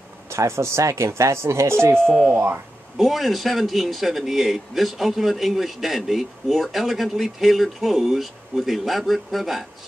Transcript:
Time for second Fashion History 4. Born in 1778, this ultimate English dandy wore elegantly tailored clothes with elaborate cravats.